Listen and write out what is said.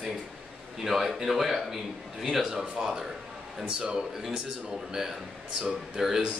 Think, you know, in a way, I mean, Davina doesn't have a father, and so, I mean, this is an older man, so there is